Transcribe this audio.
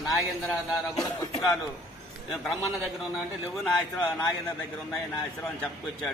నాగేంద్ర ద్వారా కూడా పుస్తకాలు బ్రహ్మన్న దగ్గర ఉన్నాయంటే లేవు, నాగేంద్ర దగ్గర ఉన్నాయి నాగేశ్వరరావు అని చెప్పుకొచ్చాడు.